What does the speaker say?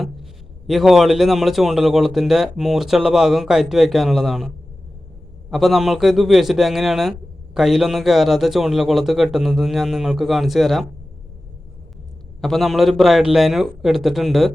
ഈ ഹോളിൽ നമ്മൾ ചൂണ്ടൽക്കുളത്തിന്റെ മൂർച്ചയുള്ള ഭാഗം കയറ്റി വയ്ക്കാനുള്ളതാണ്. അപ്പോൾ നമ്മൾക്ക് ഇത് ഉപയോഗിച്ചിട്ട് എങ്ങനെയാണ് കയ്യിലൊന്നും കയറാത്ത ചൂണ്ടൽക്കുളത്ത് കെട്ടുന്നത് ഞാൻ നിങ്ങൾക്ക് കാണിച്ചു തരാം. അപ്പോൾ നമ്മളൊരു ബ്രൈഡ് ലൈൻ എടുത്തിട്ടുണ്ട്.